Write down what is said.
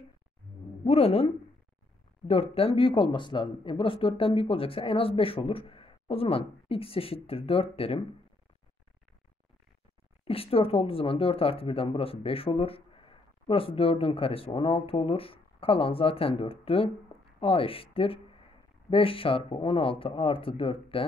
Buranın 4'ten büyük olması lazım. Burası 4'ten büyük olacaksa en az 5 olur. O zaman x eşittir 4 derim. X 4 olduğu zaman 4 artı 1'den burası 5 olur. Burası 4'ün karesi 16 olur. Kalan zaten 4'tü. A eşittir 5 çarpı 16 artı 4'ten.